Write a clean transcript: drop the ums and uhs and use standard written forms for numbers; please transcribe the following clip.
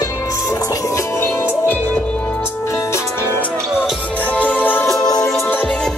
Quítate la ropa lentamente.